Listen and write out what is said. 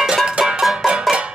(no speech)